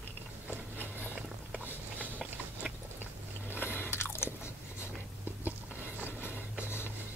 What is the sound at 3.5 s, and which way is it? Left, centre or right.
Biting, left.